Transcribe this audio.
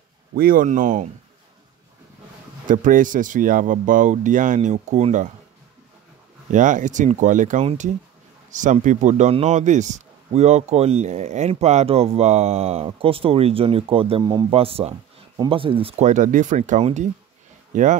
We all know the places we have about Diani, Ukunda. Yeah, it's in Kwale County. Some people don't know this. We all call any part of coastal region, you call them Mombasa. Mombasa is quite a different county. Yeah.